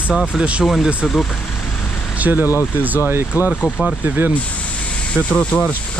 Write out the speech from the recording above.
Să afle și unde se duc celelalte zoaie. E clar că o parte vin pe trotuar și pe